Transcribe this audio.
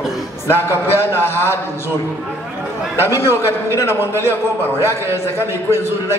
Na akapeana ahadi nzuri. Na mimi wakati mwingine namwangalia kwamba roho yake inawezekana ikuwe nzuri.